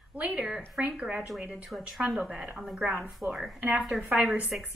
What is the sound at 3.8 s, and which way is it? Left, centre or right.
Speech, centre.